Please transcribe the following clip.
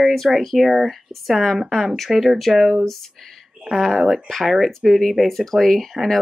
Right here, some Trader Joe's like Pirate's Booty, basically. I know.